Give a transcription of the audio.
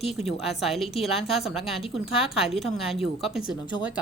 ที่คุณอยู่อาศัยเลขที่ร้านค้าสำนักงานที่คุณค้าขายหรือทำงานอยู่ก็เป็นสื่อนำโชคให้กับ